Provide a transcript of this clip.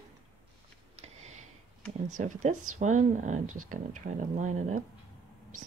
And so for this one, I'm just going to try to line it up.